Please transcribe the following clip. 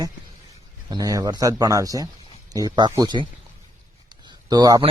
અને વરસાદ પણ આવશે એ પાકું છે. તો આપણે.